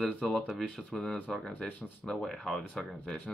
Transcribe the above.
There's a lot of issues within this organization. No way how this organization.